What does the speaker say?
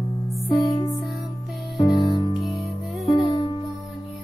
Say something, I'm giving up on you.